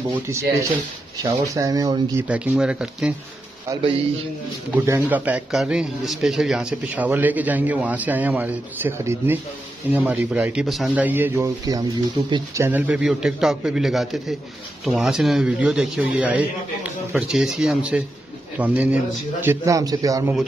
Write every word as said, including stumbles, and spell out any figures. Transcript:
बहुत ही स्पेशल पेशावर से आए हुए हैं और इनकी पैकिंग वगैरह करते हैं। लाल भाई गुडन का पैक कर रहे हैं, ये स्पेशल यहाँ से पेशावर लेके जाएंगे, वहाँ से आए हैं हमारे से ख़रीदने। इन्हें हमारी वैरायटी पसंद आई है जो कि हम यूट्यूब पे चैनल पे भी और टिकटॉक पे भी लगाते थे, तो वहाँ से इन्होंने वीडियो देखी और ये आए परचेज़ किए हमसे। तो हमने इन्हें जितना हमसे प्यार मोहब्बत।